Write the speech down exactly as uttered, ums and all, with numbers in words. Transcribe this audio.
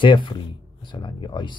صفری مثلا یا I.